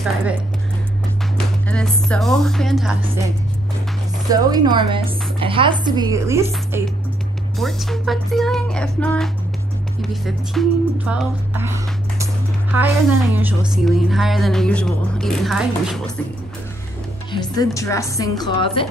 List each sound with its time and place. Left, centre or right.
1.7 s a woman's voice: centre
4.3 s a woman's voice: centre
17.3 s speech: centre